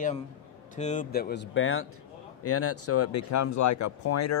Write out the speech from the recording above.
Tube that was bent in it so it becomes like a pointer.